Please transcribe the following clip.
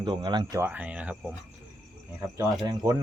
โด่งกำลังเจาะให้นะครับผม นี่ครับจอแสดงผล